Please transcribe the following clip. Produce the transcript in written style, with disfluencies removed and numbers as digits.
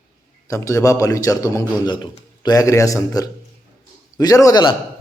थांब, तुझ्या बापाला विचारतो, मग घेऊन जातो. तो ॲग्री असन तर विचारू का त्याला?